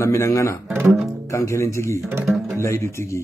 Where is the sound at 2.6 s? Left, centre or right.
Left.